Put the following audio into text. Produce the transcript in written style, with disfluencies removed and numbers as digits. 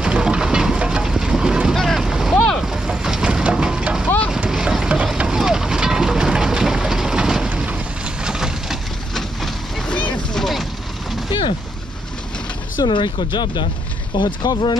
What? What? Yeah. It's done a right good job, that. But it's covering.